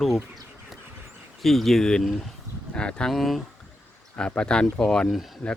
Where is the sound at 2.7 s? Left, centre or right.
Centre.